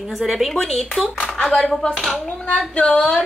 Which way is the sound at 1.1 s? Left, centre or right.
Left.